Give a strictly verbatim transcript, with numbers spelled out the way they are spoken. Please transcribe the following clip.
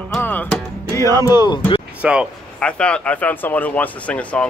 Uh, be humble. So I found I found someone who wants to sing a song.